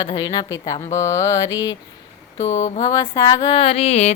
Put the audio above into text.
धरीन Pitambari, Tu भवसागरी.